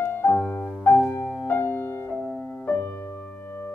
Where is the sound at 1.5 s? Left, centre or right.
Left.